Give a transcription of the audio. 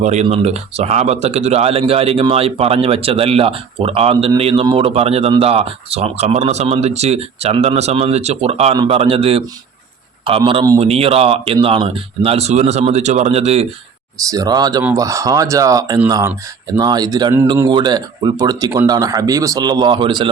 പറയുന്നുണ്ട്. സ്വഹാബത്തൊക്കെ ഇതൊരു ആലങ്കാരികമായി പറഞ്ഞു വെച്ചതല്ല. ഖുർആൻ തന്നെ നമ്മോട് പറഞ്ഞതെന്താ? ഖമറിനെ സംബന്ധിച്ച്, ചന്ദ്രനെ സംബന്ധിച്ച് ഖുർആൻ പറഞ്ഞത് ഖമറം മുനീറ എന്നാണ്. എന്നാൽ സൂര്യനെ സംബന്ധിച്ച് പറഞ്ഞത് സിറാജം വഹാജ എന്നാണ്. എന്നാൽ ഇത് രണ്ടും കൂടെ ഉൾപ്പെടുത്തിക്കൊണ്ടാണ് ഹബീബ് സല്ലല്ലാഹു അലൈഹി വസല്ലം.